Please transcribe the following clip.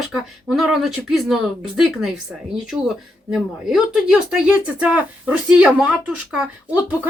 Вона рано чи пізно бздикне і все, і нічого немає. І от тоді остається ця Росія-матушка, от поки.